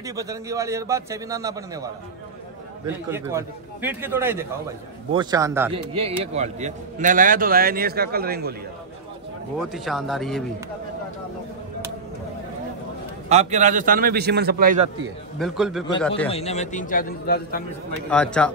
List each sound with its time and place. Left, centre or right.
0.0 s a man's voice: centre
3.1 s a man's voice: centre; by 8.5 s right
9.6 s speech: centre
13.3 s a man's voice: centre
15.3 s speech: centre
16.3 s a man's voice: centre
18.1 s speech: centre